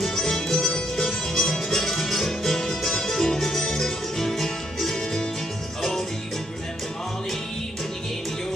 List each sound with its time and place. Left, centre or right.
0.0 s music: centre